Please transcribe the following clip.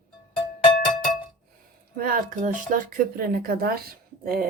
Ve arkadaşlar köpürene kadar.